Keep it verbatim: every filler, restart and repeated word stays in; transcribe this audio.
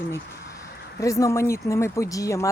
Різноманітними подіями.